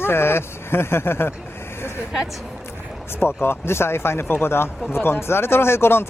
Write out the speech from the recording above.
Cześć. Co słychać? Spoko. Dzisiaj fajna pogoda w końcu, ale trochę gorąco.